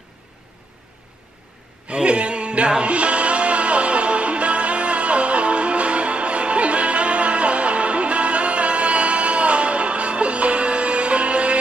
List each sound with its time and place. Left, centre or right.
1.9 s music: right